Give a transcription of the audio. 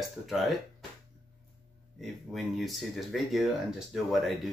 To try it. If when you see this video, and just do what I do.